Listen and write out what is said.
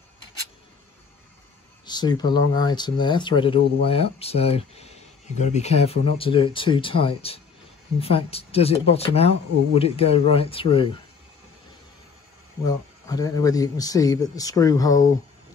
Super long item there, threaded all the way up, so you've got to be careful not to do it too tight. In fact, does it bottom out or would it go right through? Well, I don't know whether you can see, but the screw hole